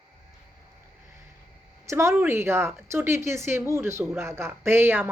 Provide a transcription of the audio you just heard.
ကျမတို့တွေကကြိုတင်ပြင်ဆင်မှုဆိုတာကဘယ်ရာ